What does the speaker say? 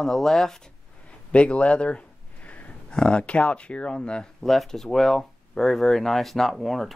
On the left, big leather couch here on the left as well. Very, very nice, not worn or